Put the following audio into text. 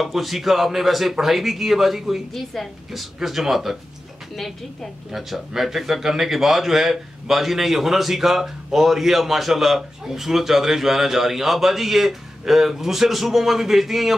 कुछ सीखा आपने? वैसे पढ़ाई भी की है बाजी कोई? जी सर। किस किस जमात तक? मैट्रिक तक। अच्छा, मैट्रिक तक करने के बाद जो है बाजी ने ये हुनर सीखा और ये अब माशाल्लाह खूबसूरत चादरें जो है ना जा रही हैं। आप बाजी ये दूसरे सूबों में भी भेजती हैं या?